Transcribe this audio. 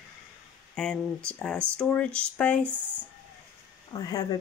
And storage space. I have a